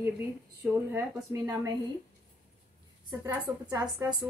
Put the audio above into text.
ये भी शॉल है पश्मीना में ही, 1750 का सूट।